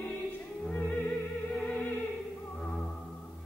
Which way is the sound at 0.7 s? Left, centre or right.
Left.